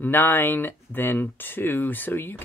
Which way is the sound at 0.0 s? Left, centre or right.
Left.